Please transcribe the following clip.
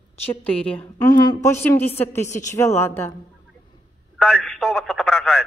4. Угу. 80 тысяч ввела, да. Дальше что у вас отображается?